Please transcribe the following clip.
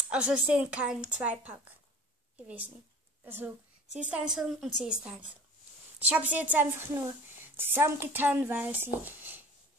Also es sind kein Zweipack gewesen. Also sie ist einzeln und sie ist einzeln. Ich habe sie jetzt einfach nur zusammengetan, weil sie